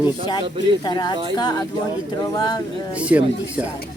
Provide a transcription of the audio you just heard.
50 півторачка, а двохлітрова 70.